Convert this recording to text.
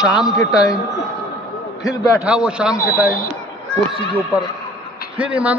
शाम के टाइम फिर बैठा वो शाम के टाइम कुर्सी के ऊपर। फिर इमाम।